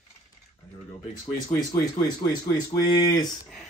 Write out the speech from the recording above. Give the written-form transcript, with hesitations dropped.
And here we go. Big squeeze, squeeze, squeeze, squeeze, squeeze, squeeze, squeeze.